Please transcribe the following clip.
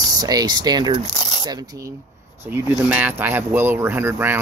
A standard 17. So you do the math. I have well over 100 rounds.